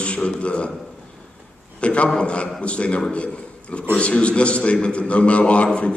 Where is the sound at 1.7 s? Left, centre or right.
Left.